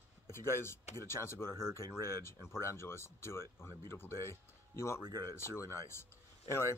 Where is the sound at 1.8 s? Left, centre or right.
Right.